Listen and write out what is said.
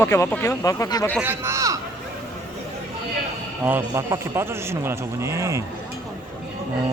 맞바퀴, 맞바퀴요? 맞바퀴, 맞바퀴. 아, 맞바퀴 빠져주시는구나, 저분이.